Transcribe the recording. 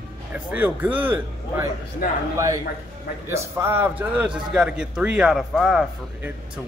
It feel good. Like it's 5 judges. You got to get 3 out of 5 for it to